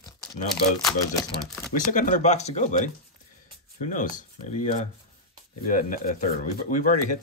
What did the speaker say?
No, Bo's disappointed. We still got another box to go, buddy. Who knows? Maybe that third one. We've already hit.